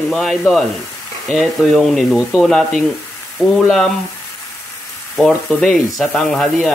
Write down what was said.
Mga idol, ito yung niluto nating ulam for today sa tanghalian.